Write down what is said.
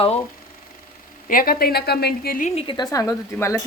हो, एका ताईनं कमेंट केली, निकिता सांगत होती मला.